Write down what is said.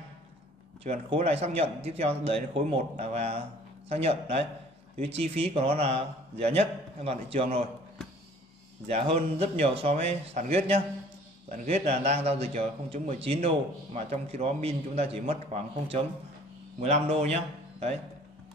Chỉ cần khối này xác nhận, tiếp theo đẩy đến khối 1 và xác nhận. Đấy, thì chi phí của nó là rẻ nhất trong toàn thị trường rồi, rẻ hơn rất nhiều so với sàn Gate nhá. Sàn Gate là đang giao dịch ở 0.19 đô, mà trong khi đó min chúng ta chỉ mất khoảng 0.15 đô nhá. Đấy.